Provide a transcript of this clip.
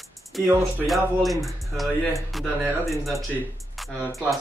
I ono što ja volim je da ne radim, znači,